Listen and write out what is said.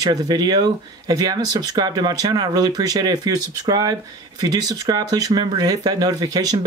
Share the video. If you haven't subscribed to my channel, I really appreciate it if you subscribe. If you do subscribe, please remember to hit that notification